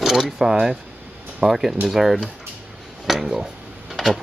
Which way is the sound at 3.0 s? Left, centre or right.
Centre.